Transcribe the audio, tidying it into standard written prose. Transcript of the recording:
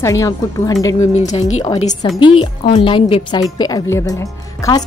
साड़ियाँ आपको 200 में मिल जाएंगी और ये सभी ऑनलाइन वेबसाइट पे अवेलेबल है। खास।